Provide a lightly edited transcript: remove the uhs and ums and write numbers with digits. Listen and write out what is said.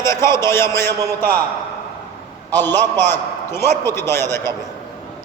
দেখাও, দয়া মায়া মমতা, আল্লাহ পাক তোমার প্রতি দয়া দেখাবে।